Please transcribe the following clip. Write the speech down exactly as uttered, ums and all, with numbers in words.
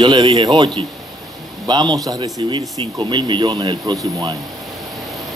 Yo le dije, Jochi, vamos a recibir cinco mil millones el próximo año.